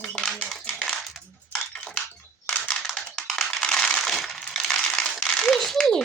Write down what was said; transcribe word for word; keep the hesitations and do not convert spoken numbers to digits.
Їж, їж.